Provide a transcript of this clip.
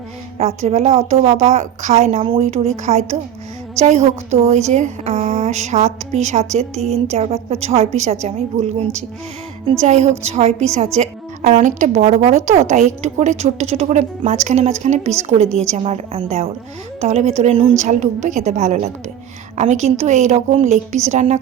রাত্রেবেলা অত বাবা খায় না, মুড়ি টুড়ি খায় তো। যাই হোক, তো এই যে 7 পিস আছে, 3 4 5 5 6 পিস আছে, আমি ভুল গুনছি। যাই হোক 6 পিস আছে। আর অনেকটা বড় বড় তো, তাই একটু করে ছোট্ট ছোট করে মাঝখানে মাঝখানে পিস করে দিয়েছে আমার দেওর, তাহলে ভেতরে নুন ঝাল ঢুকবে, খেতে ভালো লাগবে। আমি কিন্তু এই রকম লেগ পিস রান্না।